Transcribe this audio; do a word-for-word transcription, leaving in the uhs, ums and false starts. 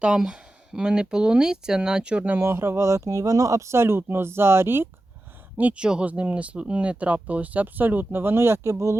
Там в мене полуниця на чорному агроволокні, воно абсолютно за рік нічого з ним не, не трапилося. Абсолютно. Воно як і було.